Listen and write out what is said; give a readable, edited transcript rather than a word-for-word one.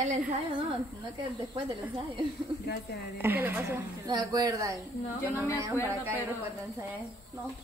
El ensayo no, no que después del ensayo. Gracias a Dios. ¿Qué le pasó? ¿No se acuerdan? No, yo no me acuerdo, pero después del ensayo. No.